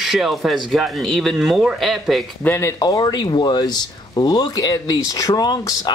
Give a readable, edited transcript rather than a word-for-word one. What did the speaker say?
Shelf has gotten even more epic than it already was. Look at these trunks.